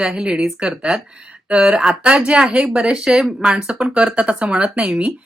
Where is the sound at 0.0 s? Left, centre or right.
Centre.